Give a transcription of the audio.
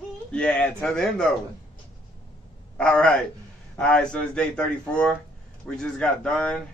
Yeah, tell them though. All right. All right, so it's day 34. We just got done.